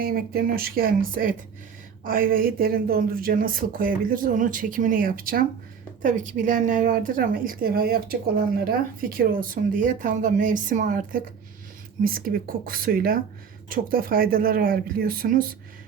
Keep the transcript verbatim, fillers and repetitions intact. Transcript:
Yemeklerine hoş geldiniz. Evet, ayvayı derin dondurucuya nasıl koyabiliriz, onun çekimini yapacağım. Tabii ki bilenler vardır ama ilk defa yapacak olanlara fikir olsun diye, tam da mevsimi artık, mis gibi kokusuyla çok da faydaları var biliyorsunuz.